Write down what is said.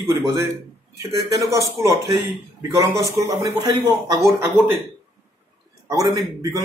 কৰিব যে তেনেকুৱা স্কুলত, সেই বিকলাংগ স্কুলত আপুনি পঠাই দিব। আগতে আপুনি বিকলাংগ।